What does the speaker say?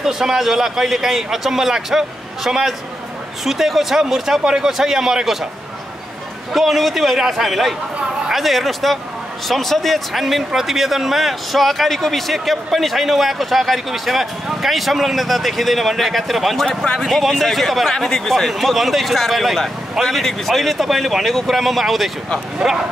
समाज होला, कहिलेकाहीँ अचम्म लाग्छ, समाज सुतेको छ, मुर्छा परेको छ या मरेको छ, त्यो अनुभूति भइरहेछ हामीलाई। आज हेर्नुहोस् त, संसदीय छानबिन प्रतिवेदनमा सहकारीको विषय के पनि छैन, उहाँको सहकारीको विषयमा कहीँ संलग्नता देखिँदैन भनेर एकातिर भन्छ। म भन्दैछु तपाईँलाई, अहिले तपाईँले भनेको कुरामा म आउँदैछु। र।